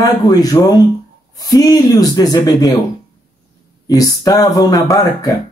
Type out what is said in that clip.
Tiago e João, filhos de Zebedeu, estavam na barca